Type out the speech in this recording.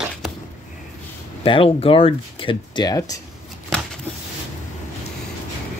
Battle Guard Cadet.